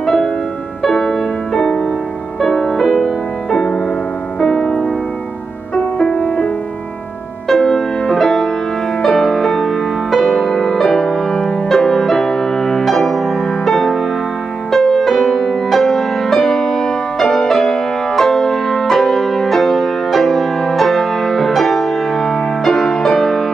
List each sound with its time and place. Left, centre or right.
0.0 s music: centre
5.9 s music: left
7.4 s music: centre